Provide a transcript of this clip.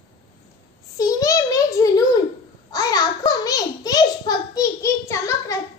सीने में जुनून और आंखों में देशभक्ति की चमक रखते।